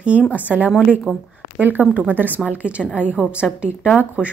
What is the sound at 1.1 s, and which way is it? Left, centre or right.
Speech, centre.